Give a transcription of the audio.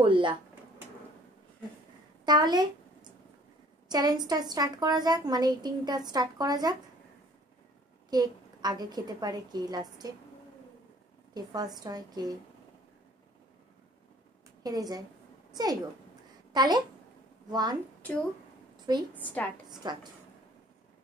গোল্লা। তাহলে চ্যালেঞ্জটা স্টার্ট করা যাক, মানে ইটিংটা স্টার্ট করা যাক। কে আগে খেতে পারে, কে লাস্টে, কে ফার্স্ট হয়, কে হেরে যায়, যাই হোক। তাহলে 1 2 3 start. Start.